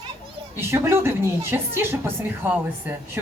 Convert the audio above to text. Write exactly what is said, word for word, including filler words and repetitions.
І щоб люди в ній частіше посміхалися, щоб